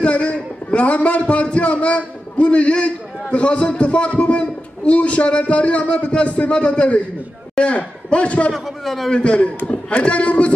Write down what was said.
Derê li hember partiya me bûne yek, dixwazin tifaq bibin û şaredariya me bi destê me de derêxînin. Baş bela xwe bidane wê derê. Heger hûn.